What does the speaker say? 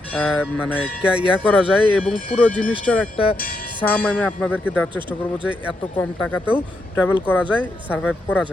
মানে ইয়া করা যায়, এবং পুরো জিনিসটার একটা সাম আমি আপনাদেরকে দেওয়ার চেষ্টা করবো যে এত কম টাকাতেও ট্রাভেল করা যায়, সার্ভাইভ করা যায়।